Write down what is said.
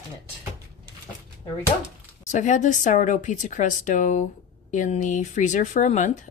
It. There we go. So I've had this sourdough pizza crust dough in the freezer for a month.